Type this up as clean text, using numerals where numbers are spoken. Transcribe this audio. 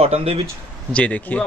Cotton दे विच। ये देखिए।